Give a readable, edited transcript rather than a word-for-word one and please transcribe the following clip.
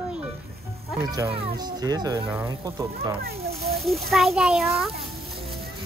ふーちゃん見して、それ何個取ったん？いっぱいだよ。